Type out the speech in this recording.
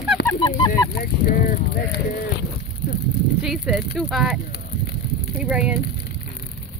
He said, next chair, next chair. She said, too hot. He ran.